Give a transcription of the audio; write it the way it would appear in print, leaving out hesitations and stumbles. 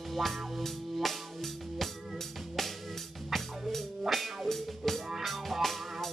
(no speech)